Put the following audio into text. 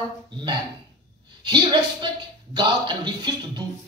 Man. He respect God and refused to do